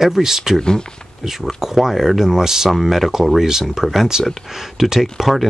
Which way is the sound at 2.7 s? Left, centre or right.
Centre.